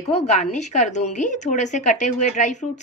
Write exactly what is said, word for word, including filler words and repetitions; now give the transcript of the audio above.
को गार्निश कर दूंगी थोड़े से कटे हुए ड्राई फ्रूट्स।